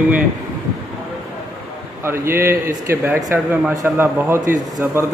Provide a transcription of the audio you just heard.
हुए हैं। और ये इसके बैक साइड में माशाल्लाह बहुत ही ज़बरदस्त।